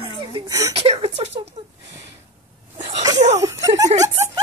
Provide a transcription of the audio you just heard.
He thinks they're carrots or something. Oh no, it hurts.